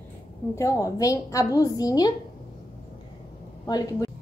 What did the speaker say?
Então, ó, vem a blusinha. Olha que bonito.